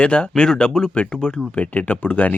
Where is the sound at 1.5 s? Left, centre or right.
Left.